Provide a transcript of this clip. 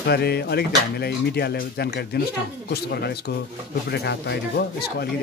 बारे अलिकति हामीलाई मिडियालाई जानकारी दिनुहोस् न, कस्तो प्रकारले यसको रूपरेखा तयारी भयो, यसको अलिकति।